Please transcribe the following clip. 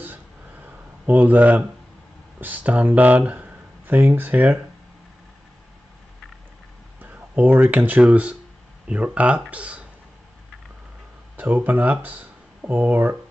All the standard things here, or you can choose your apps to open apps, or